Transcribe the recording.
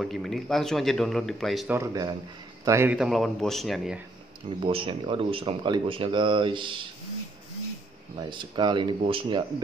Game ini, langsung aja download di Play Store. Dan terakhir kita melawan bosnya nih ya. Ini bosnya nih, aduh serem kali bosnya guys. Nice sekali ini bosnya.